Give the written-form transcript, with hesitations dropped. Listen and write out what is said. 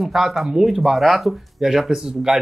Tá muito barato viajar para esses lugares.